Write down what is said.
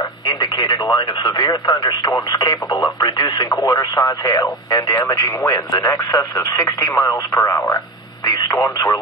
Indicated a line of severe thunderstorms capable of producing quarter-size hail and damaging winds in excess of 60 miles per hour. These storms were